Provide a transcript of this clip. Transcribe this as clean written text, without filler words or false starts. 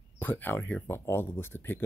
Put out here for all of us to pick